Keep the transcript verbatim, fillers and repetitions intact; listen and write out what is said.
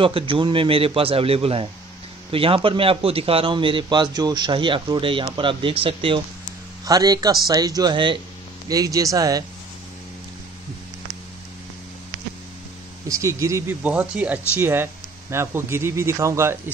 वक्त जून में मेरे पास अवेलेबल हैं। तो यहाँ पर मैं आपको दिखा रहा हूँ मेरे पास जो शाही अखरोट है, यहाँ पर आप देख सकते हो हर एक का साइज़ जो है एक जैसा है। इसकी गिरी भी बहुत ही अच्छी है, मैं आपको गिरी भी दिखाऊंगा।